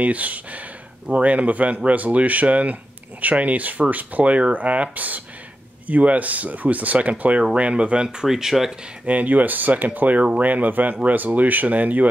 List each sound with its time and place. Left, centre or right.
0.0 s speech: right
8.2 s speech: centre
9.0 s speech: right